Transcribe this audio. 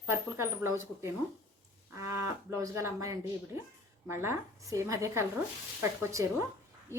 Purple colour blouse కుట్టాను. ఆ blouse గల అమ్మాయి అండి ఇప్పుడు మళ్ళా సేమ్ అదే కలరు పట్టుకొచ్చారు.